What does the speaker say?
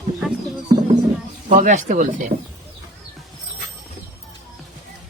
আসতে বলছে, তাই জন্য আসছি। কবে আসতে বলছে?